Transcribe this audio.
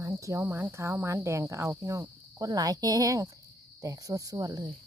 มานเขียวหมานขาวหมานแดงก็เอาพี่น้องคนหลายแห้งแตกสวดๆเลย